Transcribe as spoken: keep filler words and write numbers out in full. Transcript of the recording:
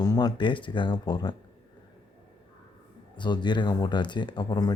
சும்மா டேஸ்ட்டுக்காக போடுறேன். ஸோ ஜீரகம் போட்டாச்சு. அப்புறமேட்டு.